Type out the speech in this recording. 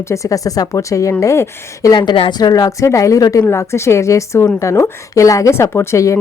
చేసి కాస్త సపోర్ట్ చేయండి. ఇలాంటి natural vlogs, daily routine vlogs share చేస్తూ ఉంటాను. ఇలాగే సపోర్ట్ చేయండి.